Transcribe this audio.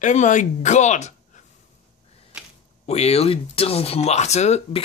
Oh my god! Well, it doesn't matter.